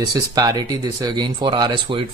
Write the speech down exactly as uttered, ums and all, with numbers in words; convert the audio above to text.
This is parity, this is again for R S four eight.